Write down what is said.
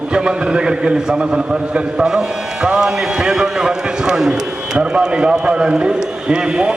ముఖ్యమంత్రి దగ్గరికి వెళ్ళి సమస్యను పరిష్కరిస్తాను. కానీ పేదోడిని పట్టించుకోండి, ధర్మాన్ని కాపాడండి. ఈ మూడు.